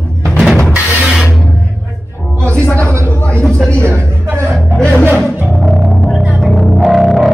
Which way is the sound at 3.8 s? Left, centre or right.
Right.